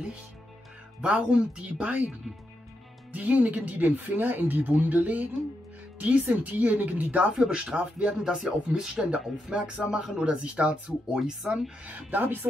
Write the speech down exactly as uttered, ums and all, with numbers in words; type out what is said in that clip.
Warum die beiden? Diejenigen, die den Finger in die Wunde legen? Die sind diejenigen, die dafür bestraft werden, dass sie auf Missstände aufmerksam machen oder sich dazu äußern. Da habe ich so